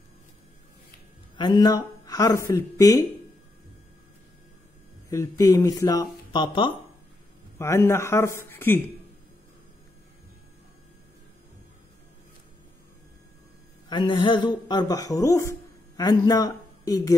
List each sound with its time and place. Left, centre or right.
1.3 s speech: centre
5.1 s speech: centre
13.8 s a man's voice: left